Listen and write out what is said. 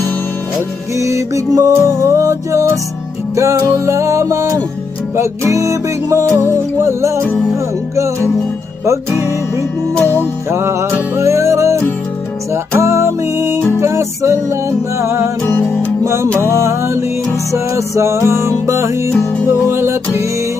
Pag-ibig mo, O Diyos, ikaw lamang. Pag-ibig mo walang hanggan. Pag-ibig mo kabayaran sa aming kasalanan. Mamahalin, sasambahin, luwalhatiin.